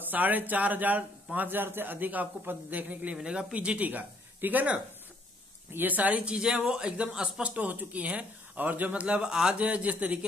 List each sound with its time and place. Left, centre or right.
0.1 s a man's voice: right
3.2 s speech: centre
3.5 s a man's voice: right
6.2 s a man's voice: centre; by 8.9 s right
8.9 s speech: right
9.6 s speech: right